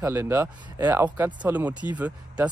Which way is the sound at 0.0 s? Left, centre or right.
Centre.